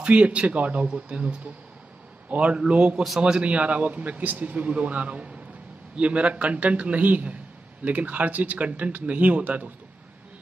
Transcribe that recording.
काफ़ी अच्छे guard dog होते हैं दोस्तों। और लोगों को समझ नहीं आ रहा होगा कि मैं किस चीज़ पे वीडियो बना रहा हूँ। ये मेरा कंटेंट नहीं है, लेकिन हर चीज़ कंटेंट नहीं होता है दोस्तों।